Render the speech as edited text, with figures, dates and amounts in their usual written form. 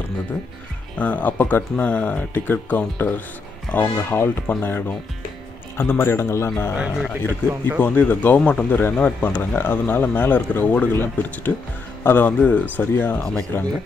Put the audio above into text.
இருந்தது. அப்போ கட்டின டிக்கெட் கவுண்டர்ஸ், அவங்க ஹால்ட் பண்ண இடம், அந்த மாதிரி இடங்கள்லாம் நான் இருக்குது. இப்போ வந்து இதை கவர்மெண்ட் வந்து ரெனோவேட் பண்ணுறாங்க. அதனால மேலே இருக்கிற ஓடுகள்லாம் பிரிச்சுட்டு அதை வந்து சரியாக அமைக்கிறாங்க.